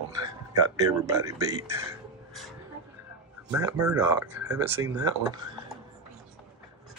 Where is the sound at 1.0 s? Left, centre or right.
Centre.